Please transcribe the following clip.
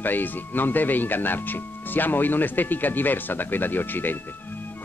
Paesi non deve ingannarci. Siamo in un'estetica diversa da quella di Occidente.